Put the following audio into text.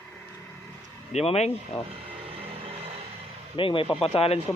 Di mo, Meng? Oh. Meng, may papa-challenge ko.